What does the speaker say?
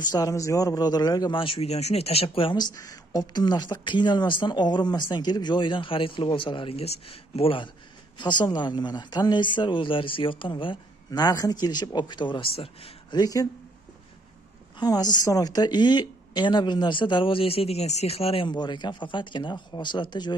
Do'stlarimiz, yor birodarlarga mana shu videoni shunday tashlab qo'yamiz. Optim narxda qiynalmasdan, og'rinmasdan kelib joyidan xarid qilib olsalaringiz bo'ladi. Fasonlarni mana tanlaysizlar, o'zlaringizga yoqqan va narxini kelishib olib ketaverasizlar. Lekin hammasi stanokda. И yana bir narsa, darvoza yasaydigan sexlari ham bor ekan, faqatgina Hosilatda joy.